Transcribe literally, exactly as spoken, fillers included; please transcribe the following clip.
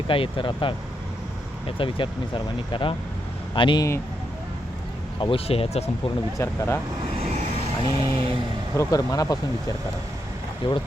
काय येतं रताळ, याचा विचार तुम्ही सर्वांनी करा आणि अवश्य ह्याचा संपूर्ण विचार करा आणि खरोखर मनापासून विचार करा. एवढंच.